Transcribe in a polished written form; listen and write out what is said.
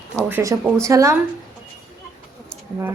অবশেষে পৌঁছালাম। এবার।